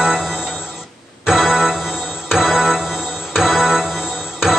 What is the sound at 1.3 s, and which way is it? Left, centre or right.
Music, centre.